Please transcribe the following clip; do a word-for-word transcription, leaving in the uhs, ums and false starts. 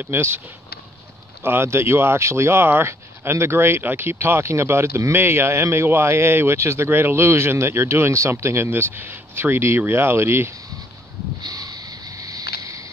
Witness uh, that you actually are. And the great, I keep talking about it, the Maya, M A Y A, which is the great illusion that you're doing something in this three D reality.